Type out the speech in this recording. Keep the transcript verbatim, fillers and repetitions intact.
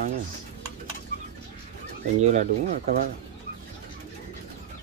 Hình như là đúng rồi các bác.